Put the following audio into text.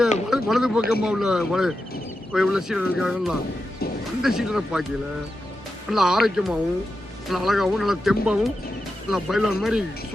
வலது பக்கமாக உள்ள சீடர் இருக்காங்களா, அந்த சீடரை பார்க்கல நல்லா ஆரோக்கியமாகவும் நல்லா அழகாகவும் நல்லா தெம்பாகவும் நல்லா பைலான் மாதிரி.